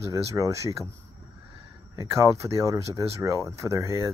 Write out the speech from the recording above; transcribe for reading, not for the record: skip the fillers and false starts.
Of Israel to Shechem, and called for the elders of Israel and for their heads.